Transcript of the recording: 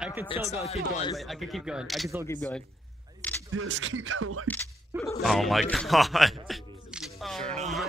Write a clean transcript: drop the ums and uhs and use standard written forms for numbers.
I could still go, keep going. Wait, I could keep going. I can still keep going. Just keep going. Oh my god. Oh.